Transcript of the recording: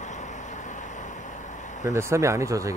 그런데 섬이 아니죠, 저기.